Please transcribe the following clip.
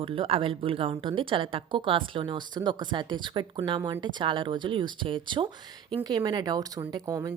అవైలబుల్గా ఉంటుంది. చాలా తక్కువ కాస్ట్లోనే వస్తుంది. ఒక్కసారి తెచ్చిపెట్టుకున్నాము అంటే చాలా రోజులు యూస్ చేయొచ్చు. ఇంకేమైనా డౌట్స్ ఉంటే కామెంట్.